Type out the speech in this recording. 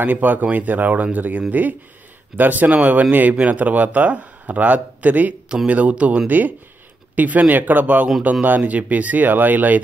కాణిపాకం అయితే రావడం జరిగింది. దర్శనం అవన్నీ అయిపోయిన తర్వాత రాత్రి 9 అవుతూ ఉంది. టిఫిన్ ఎక్కడ బాగుంటుందా అని చెప్పేసి అలా ఇలా అయితే.